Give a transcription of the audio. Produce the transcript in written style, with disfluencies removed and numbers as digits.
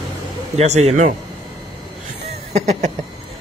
Ya se llenó.